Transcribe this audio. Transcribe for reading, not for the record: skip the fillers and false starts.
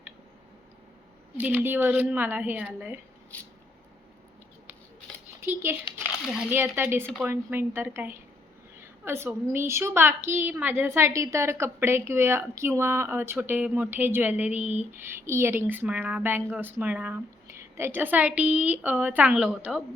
दिल्लीवरून मला हे आलं आहे. ठीक आहे, झाली आता डिसअपॉइंटमेंट तर काय असो. मीशो बाकी माझ्यासाठी तर कपडे किंवा छोटे मोठे ज्वेलरी, इयरिंग्स म्हणा, बँगल्स म्हणा, त्याच्यासाठी चांगलं होतं.